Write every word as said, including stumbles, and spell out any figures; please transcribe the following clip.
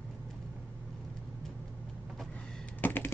(no speech)